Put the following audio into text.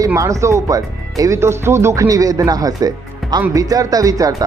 માણસો ઉપર એવી તો શું દુઃખની વેદના હશે? આમ વિચારતા વિચારતા.